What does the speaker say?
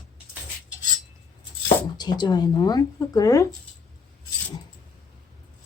제조해 놓은 흙을.